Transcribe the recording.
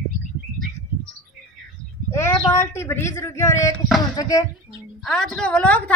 ए बाल्टी भरीज रुक्यो और एक ऊपर जगह। आज को व्लॉग।